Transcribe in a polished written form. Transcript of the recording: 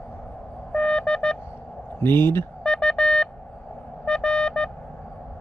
Need.